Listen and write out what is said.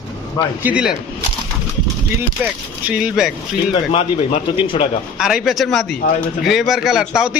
ভাই। কি দিলেন? Frill back, frill back, frill back. মাদি ভাই, মাত্র 300 টাকা। আড়াই প্যাচের মাদি। আড়াই প্যাচের। গ্রেভার কালার, তাও।